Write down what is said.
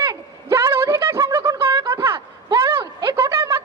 যার অধিকার সংরক্ষণ করার কথা, বরং এই কোটার মাধ্যমে।